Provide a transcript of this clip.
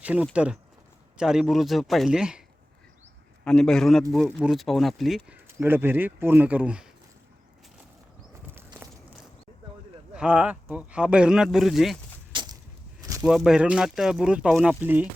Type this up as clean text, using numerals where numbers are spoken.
दक्षिण उत्तर चारी बुरुज पाहिले आणि भैरवनाथ बुरुज पाहून आपली गडफेरी पूर्ण करू. हा हा भैरवनाथ बुरुज आहे व भैरवनाथ बुरुज पाहून आपली.